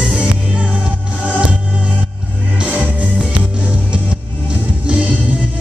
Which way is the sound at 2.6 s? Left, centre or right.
Right.